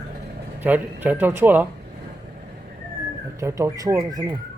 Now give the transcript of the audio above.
Cawv rau tshuaj los? Cawv rau tshuaj xwb na.